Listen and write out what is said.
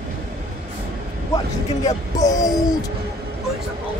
Watch, he's gonna get bowled. Oh, it's a bowled.